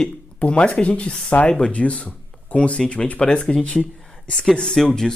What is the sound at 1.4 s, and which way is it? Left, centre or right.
Speech, left.